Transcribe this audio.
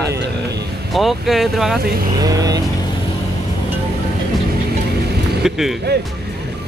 Oke, terima kasih.